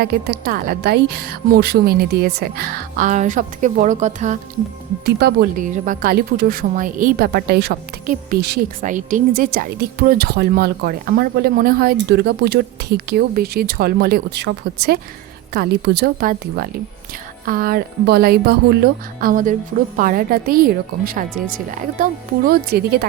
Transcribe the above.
কিন্তু একটা আলাদাই মরশুম এনে দিয়েছে। আর সবথেকে বড় কথা, দীপাবলির বা কালী পুজোর সময় এই ব্যাপারটাই সবথেকে বেশি এক্সাইটিং, যে চারিদিক পুরো ঝলমল করে। আমার বলে মনে হয় দুর্গা পুজোর থেকেও বেশি ঝলমলে উৎসব হচ্ছে কালী পুজো বা দিওয়ালি। আর বলাই বাহুল্য, আমাদের পুরো পাড়াটাতেই এরকম সাজিয়েছিল, একদম পুরো যেদিকে।